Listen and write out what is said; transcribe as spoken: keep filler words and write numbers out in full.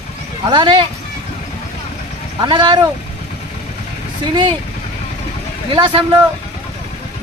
అలానే అన్నగారు సినీ విలాసంలో.